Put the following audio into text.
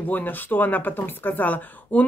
Что она потом сказала? Он